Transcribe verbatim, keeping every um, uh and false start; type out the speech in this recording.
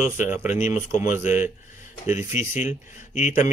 Aprendimos cómo es de, de difícil y también.